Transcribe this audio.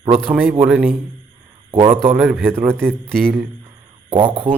প্রথমেই বলে নিই, করতলের ভেতরেতে তিল কখন